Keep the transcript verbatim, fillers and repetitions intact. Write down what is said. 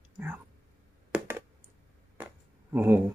โอ้โห